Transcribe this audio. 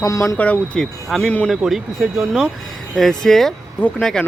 সম্মান করা উচিত আমি মনে করি। কিসের জন্য সে হোক না কেন।